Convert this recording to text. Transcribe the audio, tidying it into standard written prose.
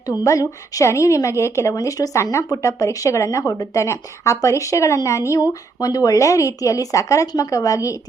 ತುಂಬಲು ಶನಿಯು ನಿಮಗೆ ಕೆಲವೊಂದಿಷ್ಟು ಸಣ್ಣ ಪುಟ್ಟ ಪರೀಕ್ಷೆಗಳನ್ನು ಒಡ್ಡುತ್ತಾನೆ. ಆ ಪರೀಕ್ಷೆಗಳನ್ನು ನೀವು ಒಂದು ಒಳ್ಳೆಯ ರೀತಿಯಲ್ಲಿ ಸಕಾರಾತ್ಮಕವಾಗಿ.